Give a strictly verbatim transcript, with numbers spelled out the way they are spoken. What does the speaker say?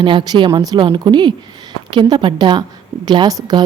అని అక్షయ మనసులో అనుకుని కింద పడ్డ గ్లాస్.